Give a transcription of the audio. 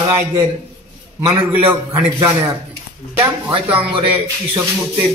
রাজ্যের মানুষগুলো খানিক জানে আর কি। হয়তো আঙ্গরে কৃষক মুক্তির।